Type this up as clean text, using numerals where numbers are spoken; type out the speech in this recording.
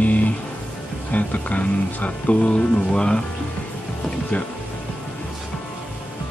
Saya tekan 1, 2, 3.